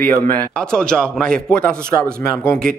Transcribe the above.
Video, man. I told y'all when I hit 4,000 subscribers, man, I'm gonna get